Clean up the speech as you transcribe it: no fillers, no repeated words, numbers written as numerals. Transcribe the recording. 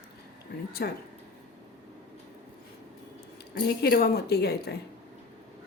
आणि 4 आणि एक हिरवा मोती घ्यायचा आहे.